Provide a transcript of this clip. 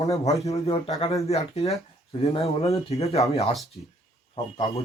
মনে ভয় ছিল যে ওর টাকাটা যদি আটকে যায়, সেই জন্য আমি বললাম যে ঠিক আছে, আমি আসছি, সব কাগজ।